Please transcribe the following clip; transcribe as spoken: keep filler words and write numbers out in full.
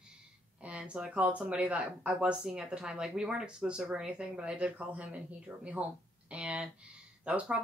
And so I called somebody that I was seeing at the time. Like, we weren't exclusive or anything, but I did call him and he drove me home. And that was probably